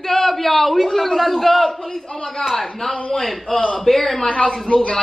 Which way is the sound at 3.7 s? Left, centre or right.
Centre.